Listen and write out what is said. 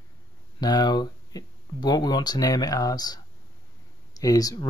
Now what we want to name it as is